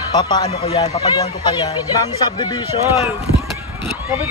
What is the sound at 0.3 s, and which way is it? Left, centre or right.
A man's voice, centre.